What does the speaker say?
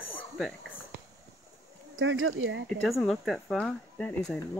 Specks. Don't drop your iPad. It doesn't look that far. That is a